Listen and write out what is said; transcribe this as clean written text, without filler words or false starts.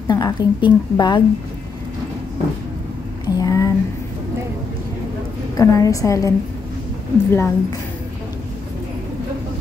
Ng aking pink bag. Ayan. Kunwari silent vlog.